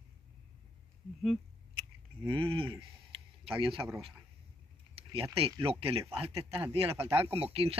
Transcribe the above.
Está bien sabrosa. Fíjate lo que le falta a esta sandía, le faltaban como 15.